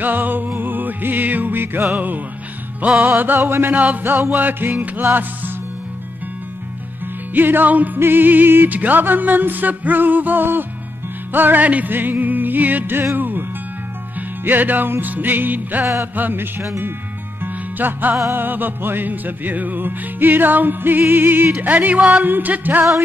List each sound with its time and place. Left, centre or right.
0.0 s music: right
3.2 s music: right
4.1 s music: right
4.4 s music: right
7.3 s music: right
15.8 s music: right
16.2 s music: right
17.7 s music: right